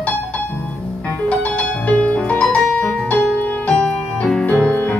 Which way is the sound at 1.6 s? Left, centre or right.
Left.